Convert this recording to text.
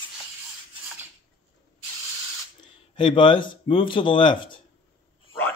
Hey Buzz, move to the left.